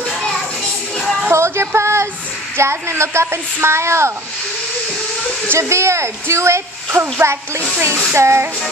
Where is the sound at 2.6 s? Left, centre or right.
Right.